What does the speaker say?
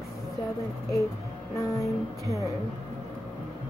7, 8, 9, 10.